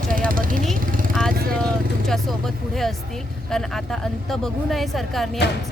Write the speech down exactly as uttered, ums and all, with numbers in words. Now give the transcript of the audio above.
या भगिनी आज अ, तुमच्यासोबत पुढे असतील, कारण आता अंत बघू नये सरकारने आमचा.